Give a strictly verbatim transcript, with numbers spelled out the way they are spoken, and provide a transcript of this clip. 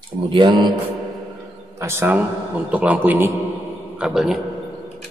Kemudian pasang untuk lampu ini kabelnya.